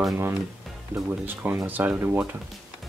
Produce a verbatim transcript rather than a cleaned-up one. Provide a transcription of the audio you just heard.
Going on, the wood is going outside of the water.